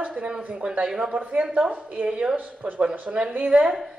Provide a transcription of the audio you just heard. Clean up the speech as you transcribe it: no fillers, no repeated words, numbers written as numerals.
Tienen un 51% y ellos, pues bueno, son el líder.